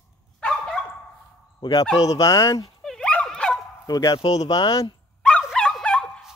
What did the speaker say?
We got to pull the vine. We got to pull the vine.